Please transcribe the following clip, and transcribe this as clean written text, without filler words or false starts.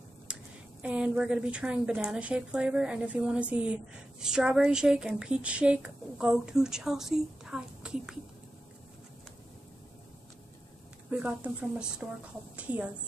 And we're going to be trying banana shake flavor, and if you want to see strawberry shake and peach shake, go to Chelsea Takipi. We got them from a store called Tia's.